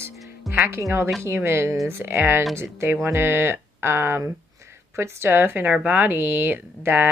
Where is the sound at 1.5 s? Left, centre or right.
Right.